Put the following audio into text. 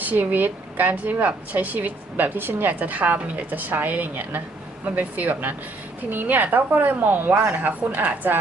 ชีวิตการที่แบบใช้ชีวิตแบบที่ฉันอยากจะทำอยากจะใช้อะไรเงี้ยนะมันเป็น feel แบบนั้น ทีนี้เนี่ยเต้าก็เลยมองว่านะคะ คุณอาจจะ